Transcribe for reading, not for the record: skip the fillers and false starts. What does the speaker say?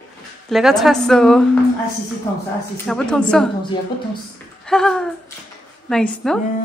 ལས་ཀ་ཚར་སོང་། ཨ་སི་སི་མཐོང་སོང་། ཨ་སི་སི། ཡག་པོ་མཐོང་སོང་། ཡག་པོ་མཐོང་སོང་། Nice, no?